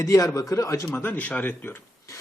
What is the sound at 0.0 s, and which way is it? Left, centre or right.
A man's voice, left.